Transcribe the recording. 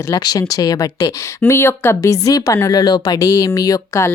నిర్లక్ష్యం చేయబట్టే, మీ యొక్క బిజీ పనులలో పడి మీ యొక్క